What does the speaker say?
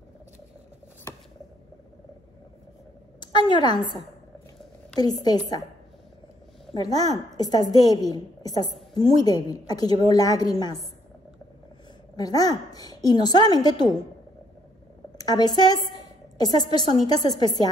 Añoranza, tristeza, ¿verdad? Estás débil, estás muy débil. Aquí yo veo lágrimas, ¿verdad? Y no solamente tú. A veces esas personitas especiales.